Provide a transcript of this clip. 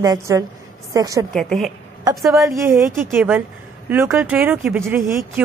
Natural section कहते हैं। अब सवाल ये है कि केवल लोकल ट्रेनों की बिजली ही क्यों?